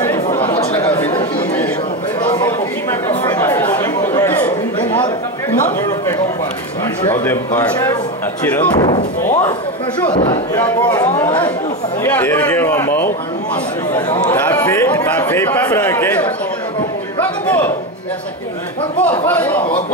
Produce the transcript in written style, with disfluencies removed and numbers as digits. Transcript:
Na gaveta aqui. Um pouquinho mais pra frente. Não vê nada. Valdemar atirando. E agora? Ergueu a mão. Tá feio pra branca, hein? Joga o bolo! Joga o bolo, fala aí.